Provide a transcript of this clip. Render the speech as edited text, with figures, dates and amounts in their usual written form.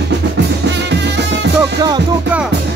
Toka, toka.